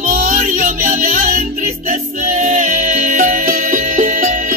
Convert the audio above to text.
Amor yo me había entristecer.